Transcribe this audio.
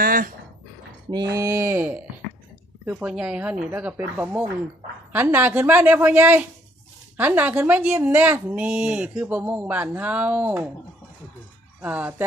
นี่ คือพ่อใหญ่เฮานี่ แล้วก็เป็นประมง หันหน้าขึ้นมาแหน่พ่อใหญ่ หันหน้าขึ้นมายิ้มแหน่ นี่คือประมงบ้านเฮา แต่